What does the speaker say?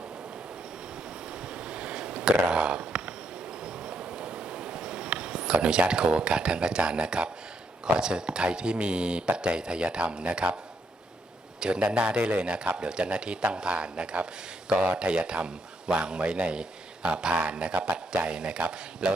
กราบ ขออนุญาตขอโอกาสท่านพระอาจารย์นะครับ ขอเชิญใครที่มีปัจจัยไทยธรรมนะครับ เชิญด้านหน้าได้เลยนะครับ เดี๋ยวเจ้าหน้าที่ตั้งพานนะครับ ก็ไทยธรรมวางไว้ในพานนะครับ ปัจจัยนะครับแล้ว